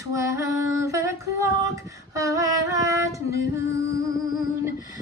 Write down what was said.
12 o'clock at noon.